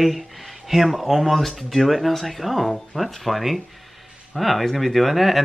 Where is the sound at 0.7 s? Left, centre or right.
Centre.